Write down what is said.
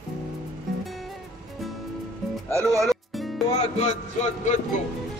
الو الو، good good good go.